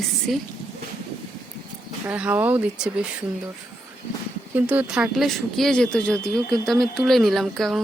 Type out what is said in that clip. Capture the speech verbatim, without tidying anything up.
এসছি, আর হাওয়াও দিচ্ছে বেশ সুন্দর, কিন্তু থাকলে শুকিয়ে যেত যদিও, কিন্তু আমি তুলে নিলাম কারণ।